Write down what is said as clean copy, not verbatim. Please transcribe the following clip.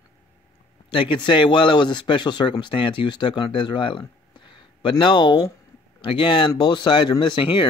They could say, well, it was a special circumstance. He was stuck on a desert island. But no, again, both sides are missing here.